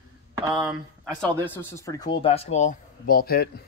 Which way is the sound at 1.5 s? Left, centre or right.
Centre.